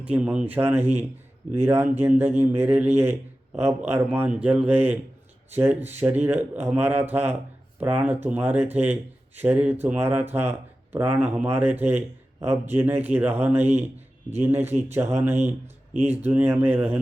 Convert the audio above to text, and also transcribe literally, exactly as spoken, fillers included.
की मंशा नहीं। वीरान ज़िंदगी मेरे लिए, अब अरमान जल गए। शरीर हमारा था, प्राण तुम्हारे थे। शरीर तुम्हारा था, प्राण हमारे थे। अब जीने की राह नहीं, जीने की चाह नहीं, इस दुनिया में रहने।